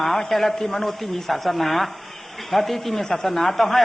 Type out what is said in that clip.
ไม่ใช่ลัทธิมนุษย์ที่มีศาสนา ลัทธิที่มีศาสนาต้องให้